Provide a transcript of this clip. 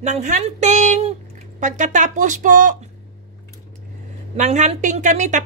Nang hunting. Pagkatapos po, nang hunting kami.